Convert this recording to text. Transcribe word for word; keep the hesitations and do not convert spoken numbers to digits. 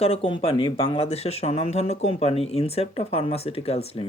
Company বাংলাদেশের স্বনামধন্য company Incepta pharmaceuticals limited.